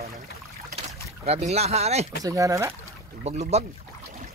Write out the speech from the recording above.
Grabing laha na eh. Kasi nga na na. Lubag-lubag.